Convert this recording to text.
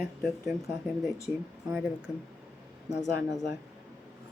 Döktüğüm kahvemi de içeyim. Hale bakın. Nazar nazar.